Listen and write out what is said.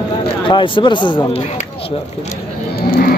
Qaysi biri sizdan? Shular.